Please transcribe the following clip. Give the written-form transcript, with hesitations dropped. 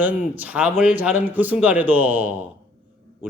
잠을 자는 그 순간에도.